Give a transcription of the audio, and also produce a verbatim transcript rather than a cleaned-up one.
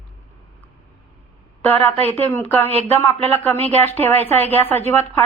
तर आता इथे एकदम आपल्याला कमी गॅस ठेवायचा आहे, गॅस अजिबात फास्ट.